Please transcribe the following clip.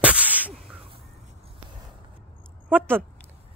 What the?